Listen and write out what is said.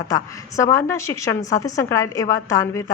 હતા. સમાજના શિક્ષણ સાથે સંકળાયેલ એવા દાનવીર.